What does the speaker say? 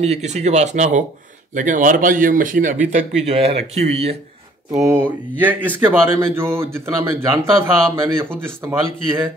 ये किसी के पास ना हो, लेकिन हमारे पास ये मशीन अभी तक भी जो है रखी हुई है। तो ये इसके बारे में जो जितना मैं जानता था, मैंने ये खुद इस्तेमाल की है।